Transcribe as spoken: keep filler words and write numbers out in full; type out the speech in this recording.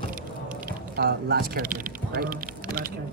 Uh, last character, right? Uh, last character.